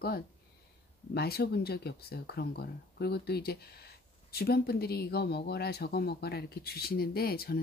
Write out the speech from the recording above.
마셔본 적이 없어요. 그런 거를. 그리고 또 이제 주변 분들이 이거 먹어라 저거 먹어라 이렇게 주시는데 저는.